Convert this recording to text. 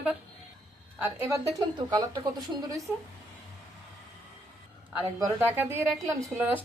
আর এবার দেখলাম তো কালারটা কত সুন্দর হয়েছে। আর একবারও ঢাকা দিয়ে রাখলাম, চুলার।